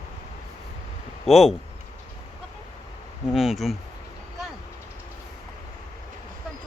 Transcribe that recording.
와우. 좀. 약간.